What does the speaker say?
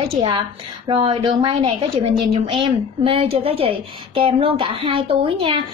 Các chị ạ. Rồi đường may này các chị mình nhìn dùm em, mê chưa các chị? Kèm luôn cả hai túi nha.